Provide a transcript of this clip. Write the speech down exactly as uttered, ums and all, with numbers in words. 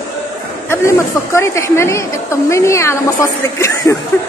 قبل ما تفكري تحملي اطمني على مفاصلك.